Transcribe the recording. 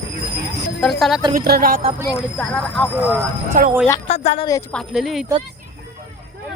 तर चला तर मित्रांनो, आता आपण होडीत जाणार आहोत. चलो, एकटाच जाणार, याची पाटलेली इथंच.